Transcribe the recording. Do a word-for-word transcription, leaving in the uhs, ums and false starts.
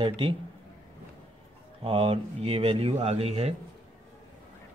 Thirty और ये value आ गई है।